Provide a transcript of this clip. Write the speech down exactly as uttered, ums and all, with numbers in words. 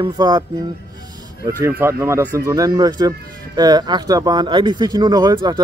Themenfahrten, äh, Themenfahrten, wenn man das denn so nennen möchte. Äh, Achterbahn, eigentlich fehlt hier nur eine Holzachterbahn.